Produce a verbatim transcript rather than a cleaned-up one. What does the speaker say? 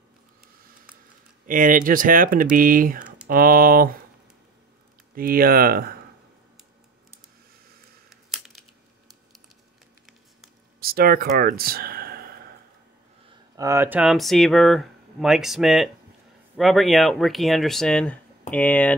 And it just happened to be all the uh, star cards. Uh, Tom Seaver, Mike Schmidt, Robert Yount, Rickey Henderson, and